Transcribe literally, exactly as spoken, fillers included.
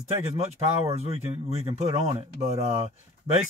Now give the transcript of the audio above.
Take as much power as we can we can put on it. But uh, basically,